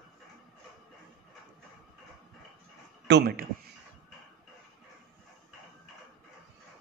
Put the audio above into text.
Tomato.